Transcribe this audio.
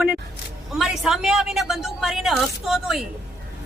અમારી સામે આવીને બંદૂક મારીને હસતો હતો ઈ.